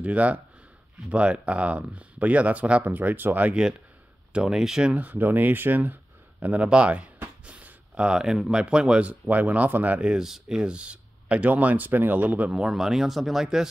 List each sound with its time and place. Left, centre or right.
0.0 s speech: centre
4.9 s speech: right
12.5 s speech: centre